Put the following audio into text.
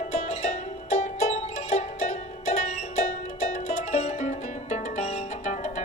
(no speech)